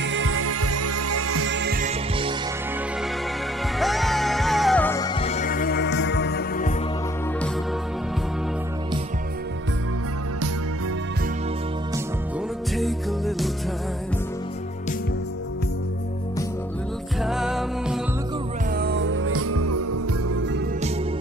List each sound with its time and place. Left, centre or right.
0.0 s music: right
1.9 s music: right
3.8 s music: centre; by 6.7 s left
12.7 s music: centre
17.2 s music: centre
18.8 s music: right